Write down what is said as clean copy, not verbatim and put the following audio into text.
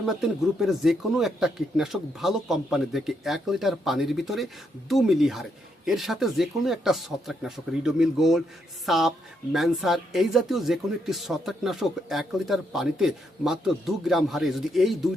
গ্রুপের যে কোনো একটা কীটনাশক ভালো কোম্পানি দেখে 1 লিটার পানির ভিতরে 2 মিলি হারে, এর সাথে যে কোনো একটা ছত্রাকনাশক রিডোমিল গোল্ড, সাপ, ম্যানসার এই জাতীয় যে কোনো একটি ছত্রাকনাশক 1 লিটার পানিতে মাত্র 2 গ্রাম হারে যদি এই